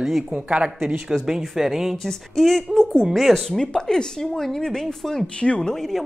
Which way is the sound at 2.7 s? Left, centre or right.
Centre.